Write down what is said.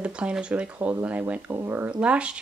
The plane was really cold when I went over last